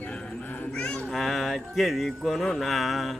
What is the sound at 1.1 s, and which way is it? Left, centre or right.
Speech, centre.